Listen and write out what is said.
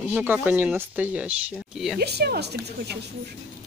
Ну как они настоящие? Я себе Астрид хочу, слушай.